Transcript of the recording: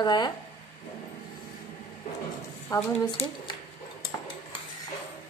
लगाया। अब हम इसमें।